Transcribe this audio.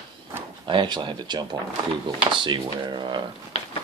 I actually had to jump on Google to see where.